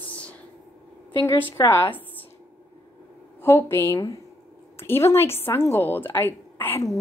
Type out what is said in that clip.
Fingers crossed. Hoping. Even like Sungold, I had